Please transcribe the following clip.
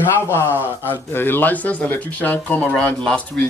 We have a licensed electrician come around last week.